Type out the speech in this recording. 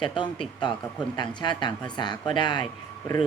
จะต้องติดต่อกับคนต่างชาติต่างภาษาก็ได้หรือ